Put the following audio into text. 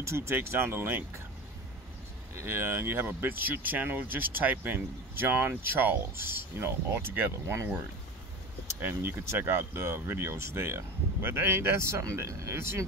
YouTube takes down the link and you have a BitChute channel, just type in John Charles, you know, all together, one word, and you can check out the videos there. But ain't that something? It seems